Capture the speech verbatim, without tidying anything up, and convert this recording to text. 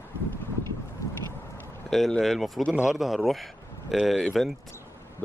المفروض النهارده هنروح event.